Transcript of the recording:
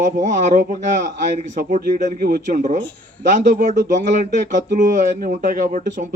కోపం ఆ రూపంగా ఆయనకి సపోర్ట్ చేయడానికి వచ్చి ఉండరు. దాంతోపాటు దొంగలంటే కత్తులు అవన్నీ ఉంటాయి కాబట్టి.